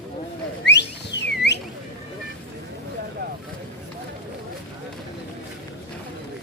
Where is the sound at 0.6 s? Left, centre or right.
Left.